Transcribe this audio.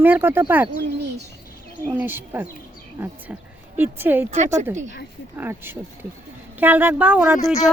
মেয়ের কত পাক? 19। 19 পাক। আচ্ছা, ইচ্ছের কত? 68। খেয়াল রাখবা ওরা দুইজন।